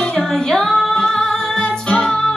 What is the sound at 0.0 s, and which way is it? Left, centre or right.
Music, centre.